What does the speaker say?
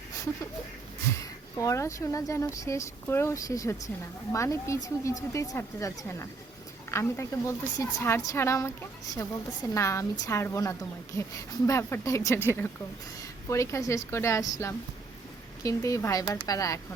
পড়াশোনা যেন শেষ করেও শেষ হচ্ছে না, মানে পিছু কিছুতেই ছাড়তে যাচ্ছে না। আমি তাকে বলতেছি ছাড় ছাড় আমাকে, সে বলতেছে না আমি ছাড়বো না তোমাকে। ব্যাপারটা একজন এরকম। পরীক্ষা শেষ করে আসলাম, কিন্তু এই ভাইবার প্যারা এখন।